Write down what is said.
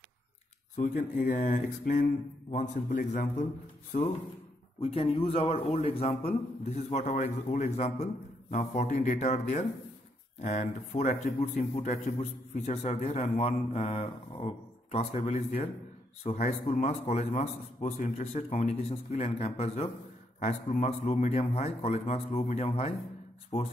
So we can explain one simple example. So we can use our old example. This is what our old example. Now 14 data are there and 4 attributes, input attributes, features are there, and one class level is there. So high school marks, college marks, sports interested, communication skill and campus job. High school marks low, medium, high, college marks low, medium, high, sports